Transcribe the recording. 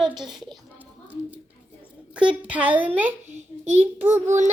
주세요. 그 다음에 이 부분을.